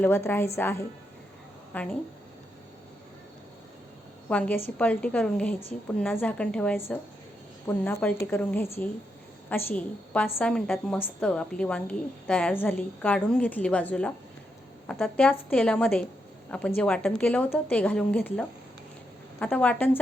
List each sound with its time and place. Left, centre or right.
0.0 s a woman's voice: centre
4.3 s a woman's voice: centre